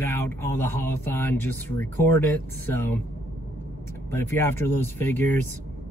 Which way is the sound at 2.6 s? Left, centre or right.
Centre.